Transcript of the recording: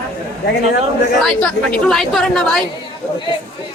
একটু লাইট ধরেন না ভাই।